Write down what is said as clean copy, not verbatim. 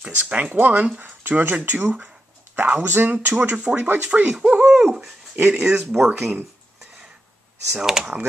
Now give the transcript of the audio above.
Disk Bank 1, 202,240 bytes free. Woohoo! It is working. So I'm going